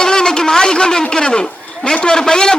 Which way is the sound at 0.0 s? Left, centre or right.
Centre.